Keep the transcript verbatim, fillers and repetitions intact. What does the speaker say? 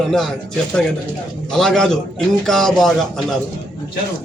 అన్న చేస్తాను కదా, అలా కాదు ఇంకా బాగా అన్నారు.